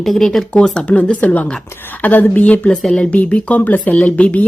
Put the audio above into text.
Integrated course அப்படின்னு வந்து சொல்லுவாங்க. அதாவது BA plus LLB, BCom plus LLB,